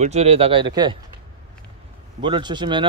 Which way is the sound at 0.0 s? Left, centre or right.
Right.